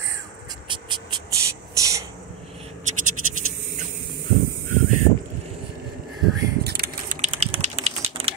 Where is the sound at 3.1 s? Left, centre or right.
Right.